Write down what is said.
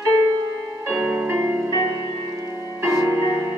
(no speech)